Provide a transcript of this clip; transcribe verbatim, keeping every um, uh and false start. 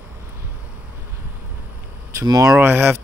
Tomorrow I have